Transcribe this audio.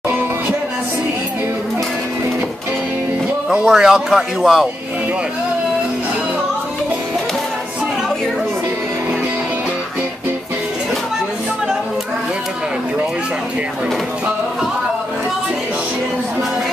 Can I see you? Don't worry, I'll cut you out. Good. Can I see you? You're always on camera.